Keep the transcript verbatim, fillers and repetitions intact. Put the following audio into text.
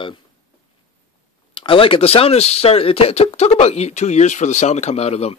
I like it. The sound is started. It t- took took about two years for the sound to come out of them.